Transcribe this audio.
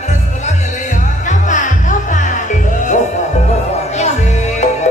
Terus pulang ya, Le ya. Nova, Nova. Nova, Nova. Yo.